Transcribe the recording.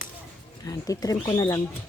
Ayan, titrim ko na lang.